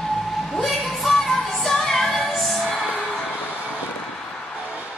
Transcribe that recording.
We can fight our desires.